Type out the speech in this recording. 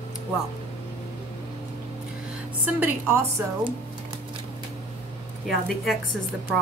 Well, somebody also, yeah, the ex is the problem.